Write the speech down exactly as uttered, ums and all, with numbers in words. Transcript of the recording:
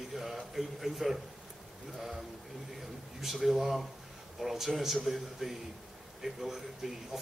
uh, over um, in, in use of the alarm, or alternatively the it will the